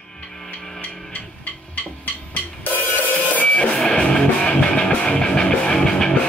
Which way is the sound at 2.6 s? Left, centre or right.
Left.